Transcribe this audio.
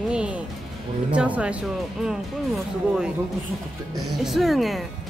に一番最初、うん、これもすごい。薄くて。え、そうやねん。